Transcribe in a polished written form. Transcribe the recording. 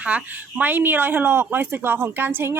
คะ ไม่มีรอยถลอกรอยสึกหรอของการใช้งาน